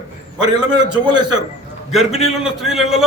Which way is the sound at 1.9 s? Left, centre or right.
Centre.